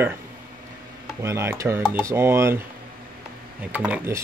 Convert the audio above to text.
When I turn this on and connect this